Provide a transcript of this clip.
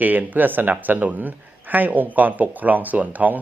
กณฑ์เพื่อสนับสนุนให้องค์กรปกครองส่วนท้อง